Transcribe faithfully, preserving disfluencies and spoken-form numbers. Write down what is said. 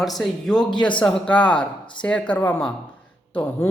મળશે યોગ્ય સહકાર શેર કરવામાં, તો હું.